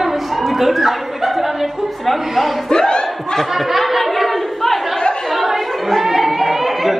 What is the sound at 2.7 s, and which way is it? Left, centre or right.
Battle cry, left.